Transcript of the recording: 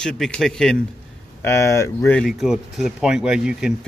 Should be clicking really good to the point where you can